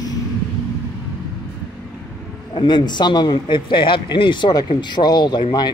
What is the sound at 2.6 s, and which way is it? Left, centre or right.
Speech, left.